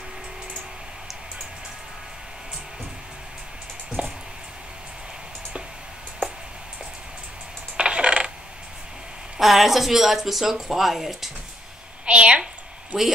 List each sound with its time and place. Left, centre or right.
4.0 s a sound: right
7.7 s coin: right
9.4 s speech: centre
12.1 s a woman's voice: right